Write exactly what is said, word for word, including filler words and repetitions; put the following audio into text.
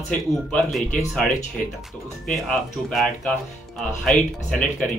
से ऊपर लेके साढ़े छः तक। तो उस पर आप जो बैट का हाइट सेलेक्ट करेंगे।